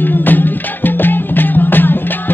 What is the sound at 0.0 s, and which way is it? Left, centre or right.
Music, left.